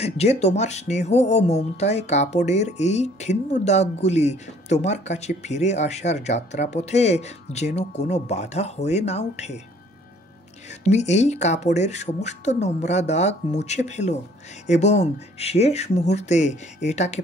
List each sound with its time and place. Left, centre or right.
0.0 s speech: left
10.7 s speech: left